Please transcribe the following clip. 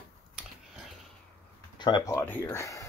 Tripod here.